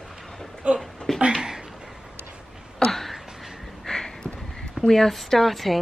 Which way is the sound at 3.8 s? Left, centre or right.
Left.